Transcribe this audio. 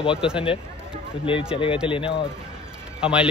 बहुत पसंद है, तो ले चले गए थे लेने और हमारे।